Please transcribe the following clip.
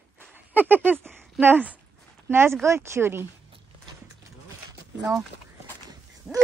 No, no es good, cutie. No.